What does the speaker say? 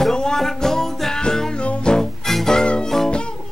Don't wanna go down no more.